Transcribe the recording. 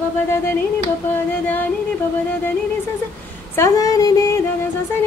ప the the ని ని ప ప the the ని ని ప ప the the ని ని స స స స ని ని the the స స ని.